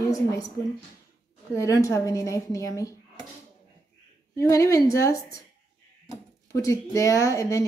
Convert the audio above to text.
Using my spoon because I don't have any knife near me. You can even just put it there and then.